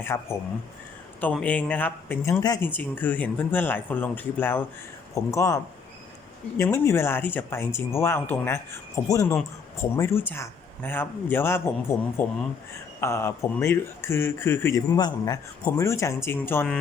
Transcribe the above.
นะครับผม ตัวผมเองนะครับเป็นครั้งแรกจริงๆ คือเห็นเพื่อนๆหลายคนลงคลิปแล้ว ผมก็ ยังไม่มีเวลาที่จะไปจริงๆ เพราะว่าเอาตรงนะ ผมพูดตรงๆ ผมไม่รู้จักนะครับอย่าว่าผมไม่คืออย่าเพิ่งว่าผมนะ ผมไม่รู้จักจริงๆจน